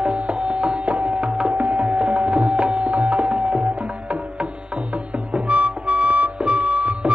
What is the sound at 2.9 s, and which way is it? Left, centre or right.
Music, right.